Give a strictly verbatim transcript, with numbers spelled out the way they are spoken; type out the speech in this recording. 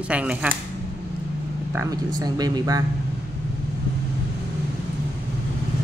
Sang này ha, tám mươi chín sang B mười ba.